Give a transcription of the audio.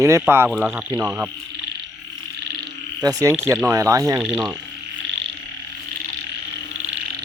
อยู่ในป่าพุ่นแล้วครับพี่น้องครับ แต่เสียงเขียดหน่อยหลายแห้งพี่น้อง